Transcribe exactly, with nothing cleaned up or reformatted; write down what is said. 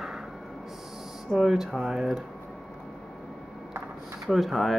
So tired. So tired.